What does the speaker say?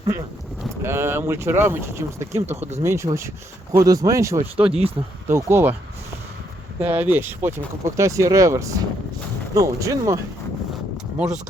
Мульчерами чи чимось таким, то ходозменшувач, то дійсно толкова вещь. Потім комплектація реверс. Ну, Джинма, можу сказати.